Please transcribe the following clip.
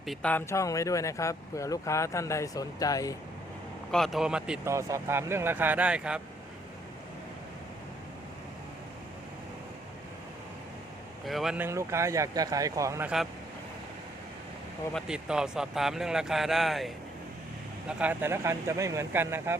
ติดตามช่องไว้ด้วยนะครับเผื่อลูกค้าท่านใดสนใจ ก็โทรมาติดต่อสอบถามเรื่องราคาได้ครับ เผื่อวันหนึ่งลูกค้าอยากจะขายของนะครับ โทรมาติดต่อสอบถามเรื่องราคาได้ ราคาแต่ละคันจะไม่เหมือนกันนะครับ